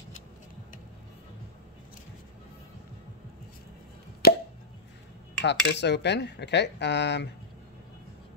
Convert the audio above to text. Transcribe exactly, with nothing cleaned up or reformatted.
Pop this open. Okay. Um,